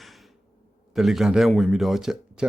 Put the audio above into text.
Telegram ထဲဝင်ပြီးတော့ chat